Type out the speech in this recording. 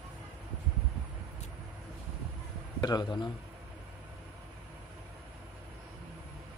रहा था ना।